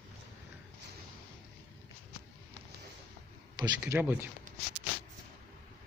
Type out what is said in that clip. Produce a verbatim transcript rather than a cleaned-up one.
Пошкрябать.